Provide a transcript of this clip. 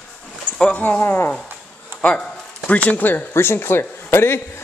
Oh, hold on. Alright, breach and clear, breach and clear. Ready?